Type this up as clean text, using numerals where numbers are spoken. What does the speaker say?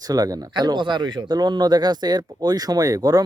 কিছু লাগে না। খালি পচার ঔষধ। তাহলে অন্য দেখা যাচ্ছে এর ওই সময়ে গরম।